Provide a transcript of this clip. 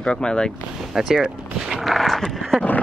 Broke my leg. Let's hear it.